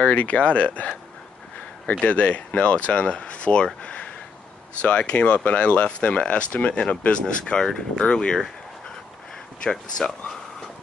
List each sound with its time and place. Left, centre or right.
0.0 s speech: left
2.0 s speech: left
3.8 s a sound: left
4.8 s speech: left
9.6 s speech: centre